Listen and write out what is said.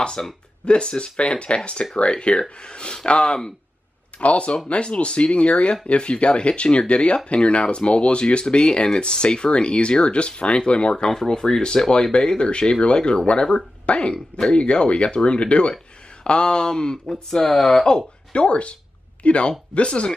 Awesome. This is fantastic right here. Also, nice little seating area if you've got a hitch in your Giddyup and you're not as mobile as you used to be, and it's safer and easier, or just frankly more comfortable for you to sit while you bathe or shave your legs or whatever. Bang! There you go. You got the room to do it. Oh, doors. You know, this is an